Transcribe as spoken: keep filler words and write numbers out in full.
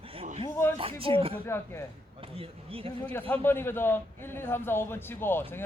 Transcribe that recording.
두 번 치고 교대할게. 지금 여기가 삼 번이거든. 일, 이, 삼, 사, 오 번 치고. 정현.